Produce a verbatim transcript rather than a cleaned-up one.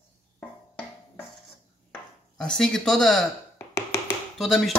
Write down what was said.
Assim que toda, toda a mistura